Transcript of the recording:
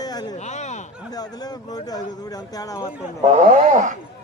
ఆహా!